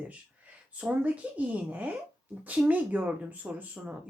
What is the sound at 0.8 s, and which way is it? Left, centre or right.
Speech, right.